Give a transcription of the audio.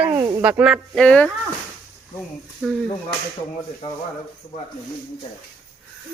บักนัดเออ ลุงเราไปส่งรถเดี๋ยวเขาว่าแล้วก็ว่าหนึ่งนี่แต่